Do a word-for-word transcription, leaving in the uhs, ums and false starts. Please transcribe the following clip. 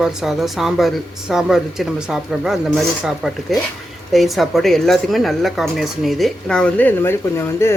சாதம், சாம்பார் சாம்பார் வச்சு நம்ம சாப்பிட்றோம்னா அந்த மாதிரி சாப்பாட்டுக்கு, தயிர் சாப்பாடு எல்லாத்துக்குமே நல்ல காம்பினேஷன் இது. நான் வந்து இந்த மாதிரி கொஞ்சம் வந்து.